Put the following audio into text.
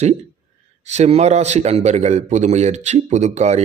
சிம்மராசி அன்பர்கள் புது முயற்சி புது காரியம்.